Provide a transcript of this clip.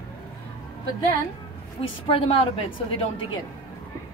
But then we spread them out a bit so they don't dig in.